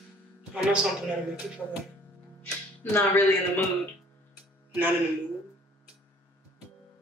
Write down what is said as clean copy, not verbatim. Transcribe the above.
I know something that'll make you feel better. Not really in the mood. Not in the mood?